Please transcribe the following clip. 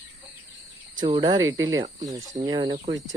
ചൂടാറിയിട്ടില്ല. പക്ഷെ ഞാൻ അവനെ കുഴിച്ച്.